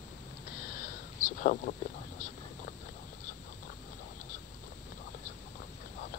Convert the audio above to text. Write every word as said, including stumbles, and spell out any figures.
سبحان ربي الأعلى، سبحان ربي الأعلى، سبحان ربي الأعلى، سبحان ربي الأعلى، سبحان ربي الأعلى.